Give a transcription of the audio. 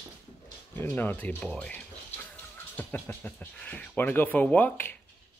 You naughty boy. Want to go for a walk?